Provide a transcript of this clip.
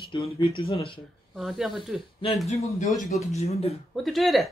སྤྲོད་འདི་བེ་སྤྲོད་ས་ན་ཤ། དེ་ཡག་པོ་སྤྲོད། ནས་འདི་ཀུན་བདེ་བ་ཅིག་ཏོ་ཐུབ་ཅིག་ཡོང་འདིར། འོ་དེ་སྤྲོད་རེད།